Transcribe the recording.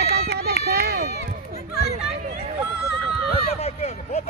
Volta marcando, volta.